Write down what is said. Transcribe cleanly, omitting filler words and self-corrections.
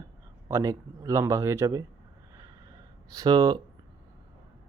অনেক লম্বা হয়ে যাবে। সো।